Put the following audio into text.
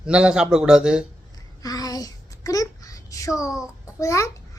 என்னெல்லாம் சாப்பிடக்கூடாது? Ice cream, chocolate.